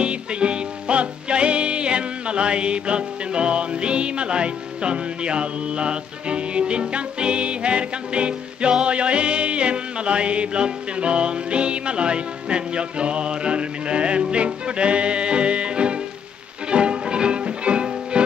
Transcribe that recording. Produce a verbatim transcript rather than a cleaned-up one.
Sig i. Fast jag är en malaj, blott en vanlig malaj, som ni alla så tydligt kan se, här kan se. Ja, jag är en malaj, blott en vanlig malaj, men jag klarar min värnplikt för det.